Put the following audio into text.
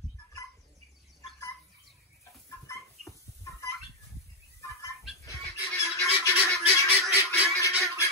(no speech)